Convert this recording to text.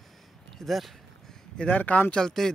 इधर इधर काम चलते।